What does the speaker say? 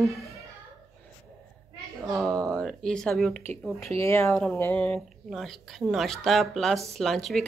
और ईसा भी उठ रही है और हमने नाश्ता प्लस लंच भी।